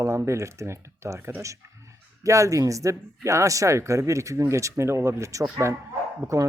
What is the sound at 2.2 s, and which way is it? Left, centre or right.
Speech, right.